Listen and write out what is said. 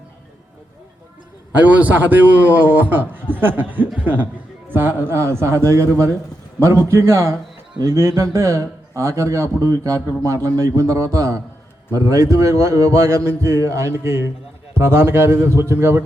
అయ్యో సహదేవ్ గారు. మరి ముఖ్యంగా ఇది ఏంటంటే ఆఖరిగా అప్పుడు ఈ కార్యక్రమం మాట్లాడి అయిపోయిన తర్వాత మరి రైతు విభాగం నుంచి ఆయనకి ప్రధాన కార్యదర్శి వచ్చింది కాబట్టి.